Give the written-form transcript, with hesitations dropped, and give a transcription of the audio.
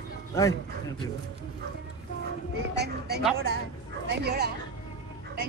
Đây. Đang vô đã. Đang vô đã.